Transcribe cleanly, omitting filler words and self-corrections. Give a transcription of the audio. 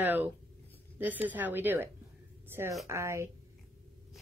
So this is how we do it. So I